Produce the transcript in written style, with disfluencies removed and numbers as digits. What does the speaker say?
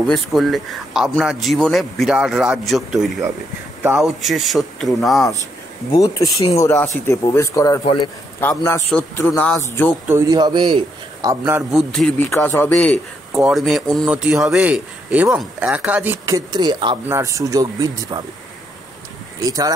প্রবেশ করলে আপনার জীবনে বিরাট রাজযোগ তৈরি হবে, তা হচ্ছে শত্রুনাশ। বুধ সিংহ রাশিতে প্রবেশ করার ফলে আপনার শত্রুনাশ যোগ তৈরি হবে, আপনার বুদ্ধির বিকাশ হবে, কর্মে উন্নতি হবে এবং একাধিক ক্ষেত্রে আপনার সুযোগ বৃদ্ধি পাবে। এছাড়া।